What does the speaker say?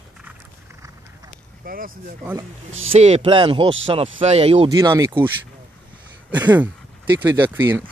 Szép len, hosszan a feje, jó dinamikus. Tikli the Queen.